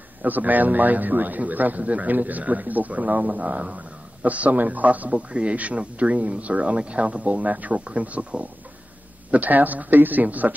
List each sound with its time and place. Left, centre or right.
0.2 s a man's voice: right